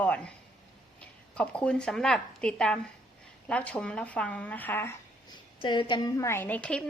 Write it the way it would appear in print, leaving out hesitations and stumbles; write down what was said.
ก่อน ขอบคุณสำหรับติดตาม รับชมรับฟังนะคะ เจอกันใหม่ในคลิป